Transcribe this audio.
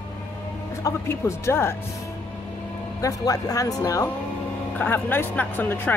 It's other people's dirt. You have to wipe your hands now. Can't have no snacks on the train.